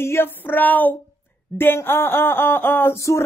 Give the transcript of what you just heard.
Juffrouw, den